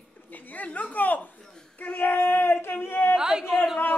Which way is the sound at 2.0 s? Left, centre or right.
Left.